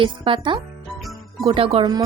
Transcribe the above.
তেজপাতা, গোটা গরম।